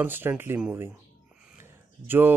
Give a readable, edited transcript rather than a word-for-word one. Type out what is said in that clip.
Constantly moving. जो।